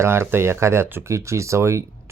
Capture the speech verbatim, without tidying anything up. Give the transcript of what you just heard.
उदाहरणार्थ, एखाद्या चुकीची सवय.